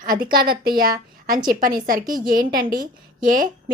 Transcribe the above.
అది కాదత్తయ్య అని చెప్పనేసరికి ఏంటండి, ఏ?